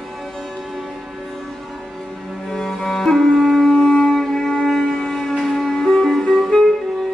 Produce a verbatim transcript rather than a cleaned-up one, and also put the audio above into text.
(no speech)